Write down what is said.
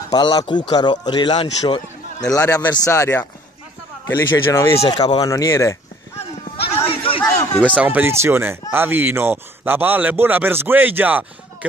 Palla a Cuccaro, rilancio nell'area avversaria, che lì c'è Genovese, il capocannoniere di questa competizione. Avino, la palla è buona per Sgueglia, che